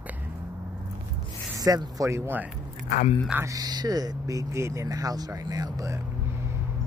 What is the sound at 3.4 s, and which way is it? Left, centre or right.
Speech, right.